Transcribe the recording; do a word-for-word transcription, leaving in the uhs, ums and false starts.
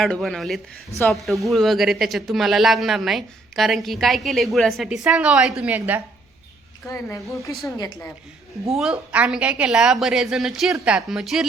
लाडू बनवलेत soft. गुळ वगैरे त्याच्यात तुम्हाला लागणार नाही, कारण की काय केले गुळासाठी सांगावं आहे तुम्ही एकदा. काय नाही, गुळ किसून घेतलाय आपण. गुळ आम्ही काय केला, बरेच जण चिरतात, मग चिर.